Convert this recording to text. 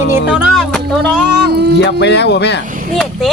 นี่ตัวน้องตัวน้อง เหยียบไปแล้ววะแม่ นี่เตะ